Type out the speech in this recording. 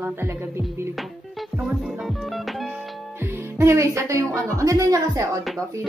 Lang talaga binibili ko. Ewan ko lang. Anyways, ito yung ano. Ang ganda niya kasi, oh, diba? Feel